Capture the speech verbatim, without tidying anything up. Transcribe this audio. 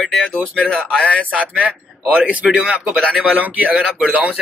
Birthday है, दोस्त मेरे आया है साथ में, और इस वीडियो में आपको बताने वाला हूँ कि अगर आप गुड़गांव से।